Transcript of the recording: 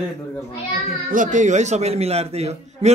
ल त्यही हो है, सबैले मिलाएर त्यही हो। मेरो।